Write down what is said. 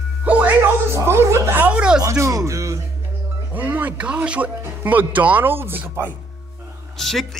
Who ate all this food without us, dude? Dude. Oh my gosh, what? McDonald's? Take a bite. Chick,